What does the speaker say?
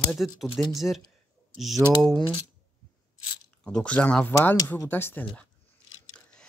Βάλτε το Danger Zone. Να το ξαναβάλουμε, αφού που τα στέλα.